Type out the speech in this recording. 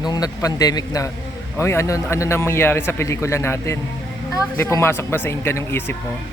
Nung nag-pandemic na, oy, ano na mangyari sa pelikula natin? May pumasok ba sa ganung isip mo?